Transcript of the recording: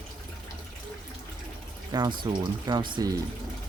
90 94